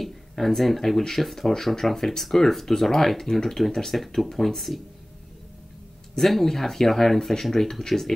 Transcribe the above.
And then I will shift our short-run Phillips curve to the right in order to intersect to point C. Then we have here a higher inflation rate, which is